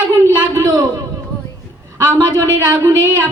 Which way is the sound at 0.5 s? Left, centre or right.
Right.